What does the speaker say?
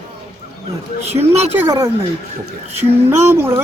चिन्हाची गरज नाही. चिन्हामुळं.